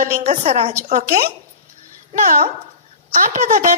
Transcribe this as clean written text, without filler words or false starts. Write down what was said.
Linga Saraj. Okay. Now, after the death